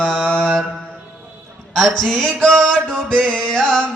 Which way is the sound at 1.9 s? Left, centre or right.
Centre.